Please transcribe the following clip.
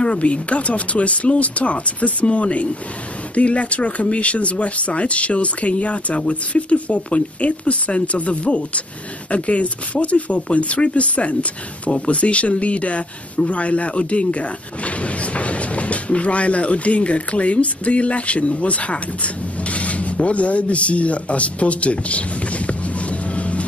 Nairobi got off to a slow start this morning. The Electoral Commission's website shows Kenyatta with 54.8% of the vote against 44.3% for opposition leader Raila Odinga. Raila Odinga claims the election was hacked. What the IEBC has posted.